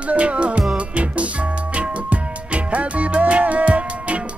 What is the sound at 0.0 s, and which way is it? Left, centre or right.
Music, right.